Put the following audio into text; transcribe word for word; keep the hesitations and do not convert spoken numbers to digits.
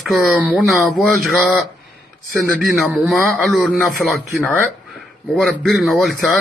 Que mon voyage sendedina muma alors na fala kina mo wara birna walta.